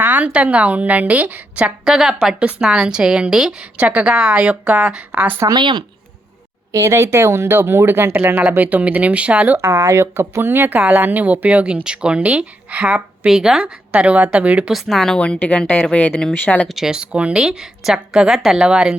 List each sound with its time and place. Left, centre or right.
0.0 s a woman's voice: right
1.8 s speech: centre
5.1 s speech: right
5.5 s speech: right
6.7 s speech: right; by 9.6 s centre
9.6 s speech: right; by 13.7 s centre
14.0 s speech: centre
14.7 s a woman's voice: centre; by 16.6 s left
16.6 s speech: centre